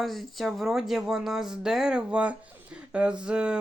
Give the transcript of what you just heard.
Вроде вона з дерева, з.